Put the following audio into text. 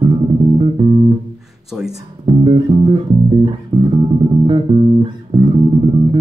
So it's.